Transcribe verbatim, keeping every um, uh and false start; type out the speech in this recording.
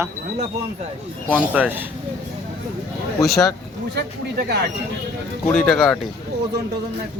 মূলা পঞ্চাশ। পঞ্চাশ। পুঁই শাক? পুঁই শাক কুড়ি টাকা আটি। কুড়ি টাকা আটি। ওজন টোজন না।